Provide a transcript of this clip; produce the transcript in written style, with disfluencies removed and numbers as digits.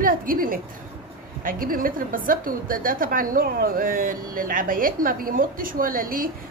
هتجيبي متر، هتجيبي متر بالظبط. وده طبعا نوع العبايات ما بيمطش ولا ليه.